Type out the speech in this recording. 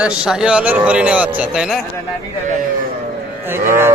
শাহিওয়ালের হরিণে বাচ্চা, তাই না?